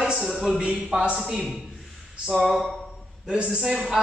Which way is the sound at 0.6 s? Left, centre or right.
Centre.